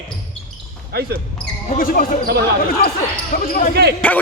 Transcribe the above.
나이스. 바꿔 집었어. 잡아, 잡아. 바꿔 집었어. 바꿔 집었어. 오케이.